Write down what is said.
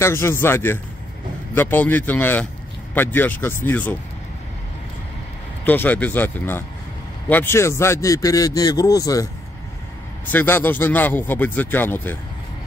Также сзади дополнительная поддержка снизу. Тоже обязательно. Вообще задние и передние грузы всегда должны наглухо быть затянуты.